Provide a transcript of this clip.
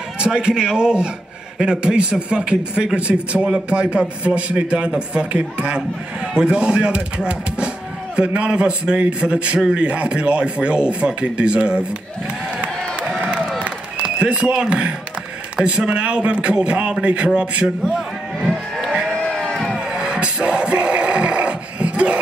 Taking it all in a piece of fucking figurative toilet paper and flushing it down the fucking pan with all the other crap that none of us need for the truly happy life we all fucking deserve. This one is from an album called Harmony Corruption. Suffer the